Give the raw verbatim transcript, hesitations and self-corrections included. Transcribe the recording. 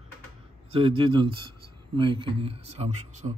They didn't make any assumption. So.